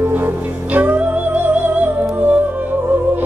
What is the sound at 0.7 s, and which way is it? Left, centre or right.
Music, right.